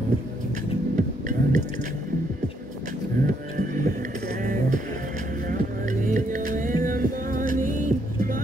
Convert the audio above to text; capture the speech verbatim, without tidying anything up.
I need you in the morning.